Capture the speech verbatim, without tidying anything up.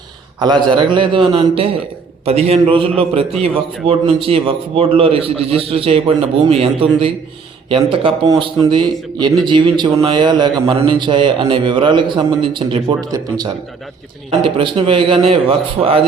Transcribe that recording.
అలా జరగలేదు అని అంటే పదిహేను రోజుల్లో ప్రతి వక్ఫ్ బోర్డు నుంచి వక్ఫ్ బోర్డులో రిజి- రిజిస్టర్ చేయబడిన భూమి ఎంత ఉంది, ఎంత కప్పం వస్తుంది, ఎన్ని జీవించి ఉన్నాయా లేక మరణించాయా అనే వివరాలకు సంబంధించిన రిపోర్టు తెప్పించాలి. అలాంటి ప్రశ్న వేయగానే వక్ఫ్ ఆది.